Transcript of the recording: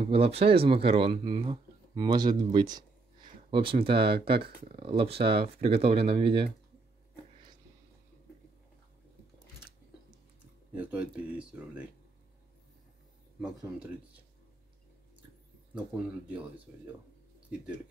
Лапша из макарон, ну, может быть. В общем-то, как лапша в приготовленном виде? Не стоит 50 рублей. Максимум 30. Но кунжут делает свое дело. И дырки.